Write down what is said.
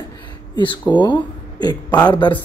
इसको एक पारदर्शी।